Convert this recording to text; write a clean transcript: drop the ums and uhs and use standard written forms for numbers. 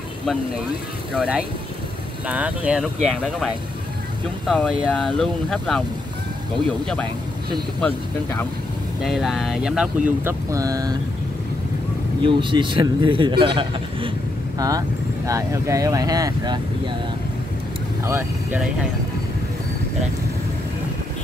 Mình nghĩ rồi đấy. Đó, có nghĩa là nút vàng đó các bạn. Chúng tôi luôn hết lòng cổ vũ cho bạn. Xin chúc mừng, trân trọng. Đây là giám đốc của YouTube UC gì hả? Rồi ok các bạn ha. Rồi bây giờ Thảo ơi, ra đây hay ra đây.